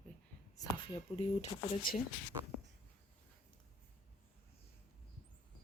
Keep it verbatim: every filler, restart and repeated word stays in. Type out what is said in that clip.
সাফিয়া পুরি উঠে পড়েছে।